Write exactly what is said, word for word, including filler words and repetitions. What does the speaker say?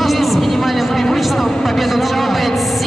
С минимальным преимуществом победу одержал боец.